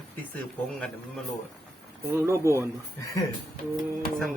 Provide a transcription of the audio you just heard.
ไปซื้อผงกันมันมาโหลด ผงโลโบนบ่โอ้ สำ